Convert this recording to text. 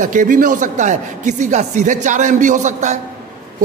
केबी में हो सकता है, किसी का सीधे 4 MB हो सकता है।